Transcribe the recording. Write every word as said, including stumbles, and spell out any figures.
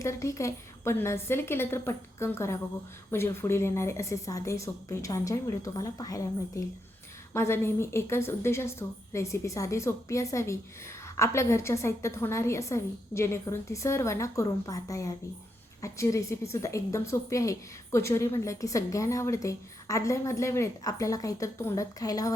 तर ठीक आहे, पण नसेल केलं तर पटकन करा बघू, म्हणजे पुढील येणारे असे साधे सोपे छान छान व्हिडिओ तुम्हाला पाहायला मिळतील. माझा नेहमी एकच उद्देश असतो, रेसिपी साधी सोपी असावी, आपल्या घरच्या साहित्यात होणारी असावी, जेणेकरून ती सर्वांना करून पाहता यावी. आजची रेसिपीसुद्धा एकदम सोपी आहे. कचोरी म्हटलं की सगळ्यांना आवडते. आदल्या मधल्या वेळेत आपल्याला काहीतरी तोंडात खायला हवं.